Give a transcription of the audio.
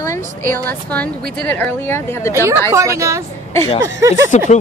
Challenge, ALS Fund. We did it earlier. They have the Are you recording us? Yeah. It's to prove.